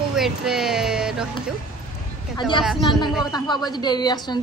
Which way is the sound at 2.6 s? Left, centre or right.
Centre.